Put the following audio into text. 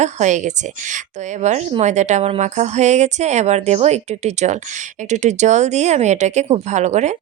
হয়ে গেছে। তো এবার ময়দাটা আমার মাখা হয়ে গেছে। এবার দেব একটু একটু জল, একটু একটু জল দিয়ে আমি এটাকে খুব ভালো করে।